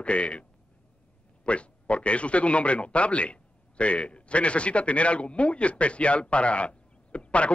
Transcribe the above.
Pues, porque es usted un hombre notable. Se necesita tener algo muy especial para.